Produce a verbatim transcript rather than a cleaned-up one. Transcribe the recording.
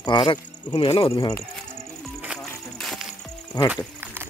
පාරක් ඔහොම යනවද මෙහාට? අහට.